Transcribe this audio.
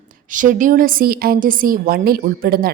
Schedule C and C 1-ൽ ഉൾപ്പെടുന്ന.